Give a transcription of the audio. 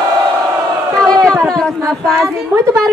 Cauê para a próxima fase. Muito barulho.